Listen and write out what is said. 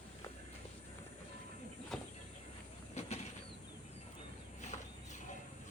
(no speech)